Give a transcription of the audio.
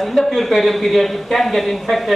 In the puerperium period, it can get infected.